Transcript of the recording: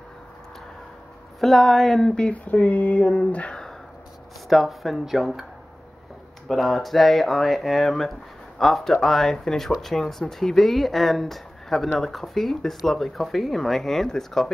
Fly and be free and stuff and junk. But today I am, after I finish watching some TV and have another coffee, this lovely coffee in my hand, this coffee.